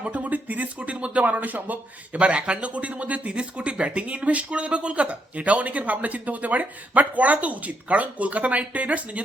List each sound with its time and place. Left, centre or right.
0.1 s speech: right